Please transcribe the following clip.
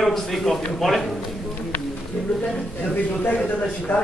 Ксерокс и копия. Моля? За библиотеката на читалището.